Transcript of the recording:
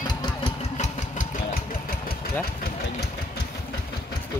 Ya?